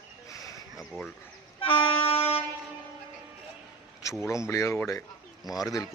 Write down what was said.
അപ്പോൾ ചൂളം വിളികളോടെ മാറി നിൽക്കും.